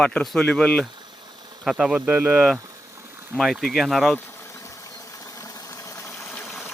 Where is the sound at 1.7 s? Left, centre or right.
Centre.